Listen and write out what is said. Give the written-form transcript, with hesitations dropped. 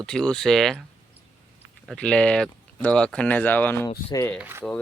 થયું છે એટલે દવાખાને જવાનું છે. તો.